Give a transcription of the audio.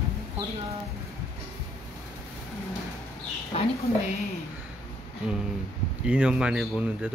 거리가 많이 컸네. 2년 만에 보는데도.